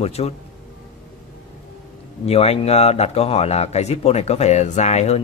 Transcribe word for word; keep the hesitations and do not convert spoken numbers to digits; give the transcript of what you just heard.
Một chút. Nhiều anh đặt câu hỏi là cái Zippo này có phải dài hơn.